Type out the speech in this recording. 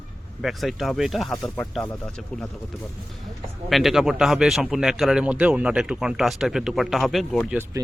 Back সাইডটা হবে এটা, হাতার পাটটা আলাদা আছে, ফুল হাতা করতে পারবেন। প্যান্টের কাপড়টা হবে সম্পূর্ণ এক কালারের মধ্যে, ওড়নাটা একটু কন্ট্রাস্ট টাইপের দুপাট্টা হবে, গর্জিয়াস।